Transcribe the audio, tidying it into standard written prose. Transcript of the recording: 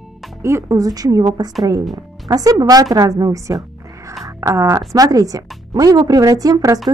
и изучим его построение. Носы бывают разные у всех. Смотрите, мы его превратим в простую.